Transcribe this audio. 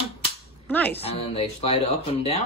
Nice. And then they slide up and down.